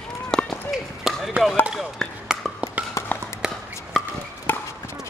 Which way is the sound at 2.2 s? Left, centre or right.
Centre.